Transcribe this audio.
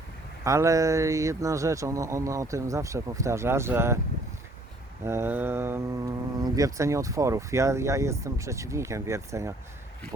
Ale jedna rzecz, on o tym zawsze powtarza, że wiercenie otworów. Ja jestem przeciwnikiem wiercenia.